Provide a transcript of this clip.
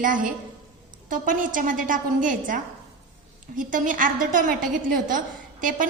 आहे, तो पण ह्याच्यामध्ये टाकून घ्यायचा. इथं मी अर्ध टोमॅटो घेतले होतं, ते पण.